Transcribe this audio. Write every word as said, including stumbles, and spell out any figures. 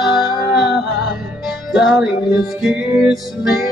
Darling, just kiss me.